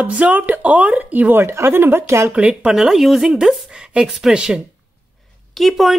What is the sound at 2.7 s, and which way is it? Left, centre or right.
A woman's voice, centre.